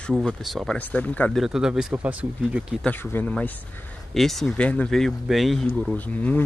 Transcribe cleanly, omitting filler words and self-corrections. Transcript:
Chuva, pessoal, parece até brincadeira, toda vez que eu faço um vídeo aqui tá chovendo, mas esse inverno veio bem rigoroso, muito.